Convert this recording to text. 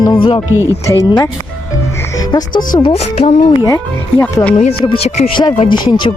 Vlogi i te inne. Na 100 subów planuję zrobić jakiegoś live'a 10.